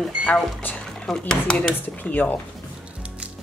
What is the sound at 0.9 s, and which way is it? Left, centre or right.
Dishes, centre.